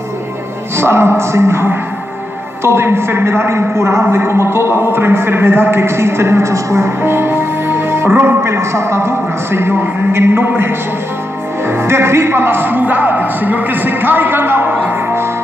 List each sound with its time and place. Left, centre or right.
0.7 s speech: right
4.0 s a man's voice: right
7.0 s speech: right
8.5 s a man's voice: right